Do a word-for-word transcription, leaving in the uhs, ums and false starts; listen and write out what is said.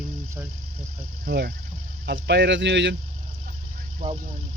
होय. आज पायऱ्याचं नियोजन? बाबू.